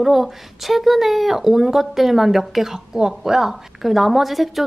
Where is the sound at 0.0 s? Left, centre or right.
Centre.